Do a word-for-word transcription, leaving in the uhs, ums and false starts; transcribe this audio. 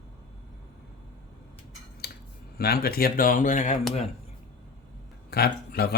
น้ำกระเทียมดองด้วยนะครับเพื่อน ครับเราก็